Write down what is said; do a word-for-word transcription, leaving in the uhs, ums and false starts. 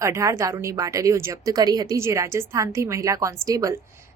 અઢાર દારૂની બાટલીઓ જપ્ત કરી હતી, જે રાજસ્થાનથી મહિલા કોન્સ્ટેબલ.